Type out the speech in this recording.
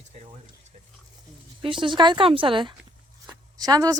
पियुष, तुझं काय काम चालू आहे? शांत बस.